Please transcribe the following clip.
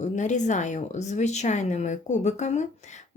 Нарізаю звичайними кубиками.